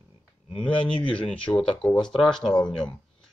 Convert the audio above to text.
Ну, я не вижу ничего такого страшного в нем.